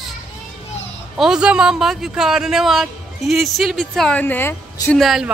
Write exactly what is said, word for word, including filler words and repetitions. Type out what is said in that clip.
O zaman bak yukarıda ne var? Yeşil bir tane tünel var.